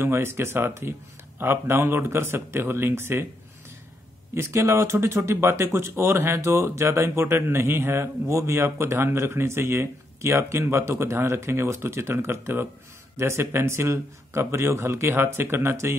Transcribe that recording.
दूंगा इसके साथ ही, आप डाउनलोड कर सकते हो लिंक से। इसके अलावा छोटी छोटी बातें कुछ और हैं जो ज़्यादा इम्पोर्टेंट नहीं है, वो भी आपको ध्यान में रखनी चाहिए कि आप किन बातों को ध्यान रखेंगे वस्तु चित्रण करते वक्त। जैसे पेंसिल का प्रयोग हल्के हाथ से करना चाहिए।